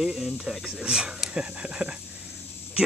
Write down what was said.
In Texas.